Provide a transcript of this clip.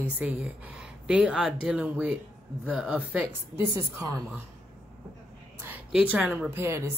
They say it. They are dealing with the effects. This is karma. They trying to repair this.